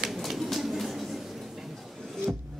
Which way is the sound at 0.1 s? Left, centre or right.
Centre.